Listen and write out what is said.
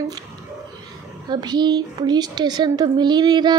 अभी police station तो मिल ही नहीं रहा।